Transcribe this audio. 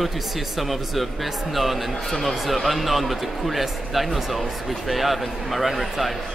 To see some of the best known and some of the unknown but the coolest dinosaurs which they have and marine reptiles.